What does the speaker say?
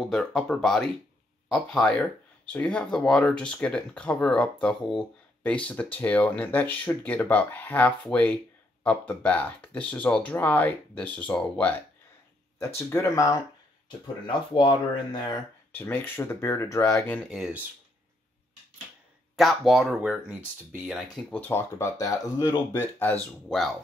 Their upper body up higher. So you have the water just get it and cover up the whole base of the tail, and that should get about halfway up the back. This is all dry, this is all wet. That's a good amount to put enough water in there to make sure the bearded dragon is got water where it needs to be, and I think we'll talk about that a little bit as well.